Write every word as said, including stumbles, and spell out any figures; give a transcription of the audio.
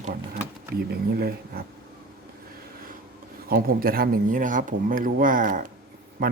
ก่อนนะครับ บีบอย่างนี้เลยนะครับ ของผมจะทำอย่างนี้นะครับ ผมไม่รู้ว่า